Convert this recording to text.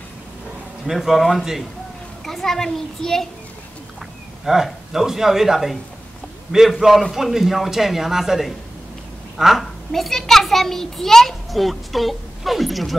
Nti mefrɛ no ɔnte. Kasa na metie. Na wosua wei da bɛn? Mefrɛ no phone no hia wo kyɛn me anaasɛ dɛn? Ah? Mese kasa metie. Photo.